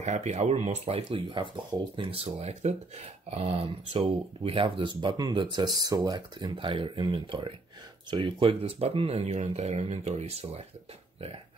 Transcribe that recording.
HappyHour, most likely you have the whole thing selected. So we have this button that says select entire inventory. So you click this button and your entire inventory is selected there.